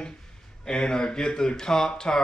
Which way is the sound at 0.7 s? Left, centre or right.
Left.